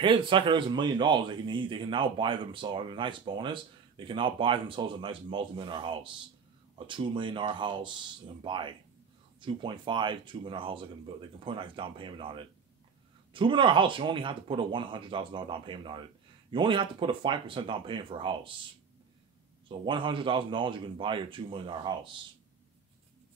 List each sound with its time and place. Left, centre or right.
0.0 s speech: centre
19.7 s speech: centre